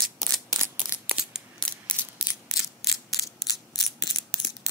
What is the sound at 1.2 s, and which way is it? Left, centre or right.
Mechanisms, centre.